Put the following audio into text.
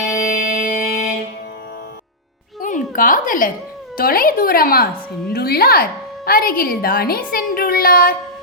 உன் காதலர் தொலை தூரமா சென்றுள்ளார்? அருகில் தானே சென்றுள்ளார்.